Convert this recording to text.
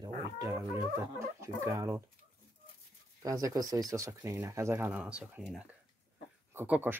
Itt elültetett fikálót. Ezek össze-vissza szöknének, ezek állandóan szöknének. A kakas.